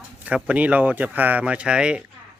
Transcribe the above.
ครับวันนี้เราจะพามาใช้